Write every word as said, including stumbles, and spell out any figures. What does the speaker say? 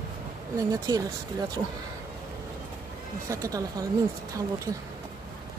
Länge till skulle jag tro. Säkert i alla fall minst ett halvår till.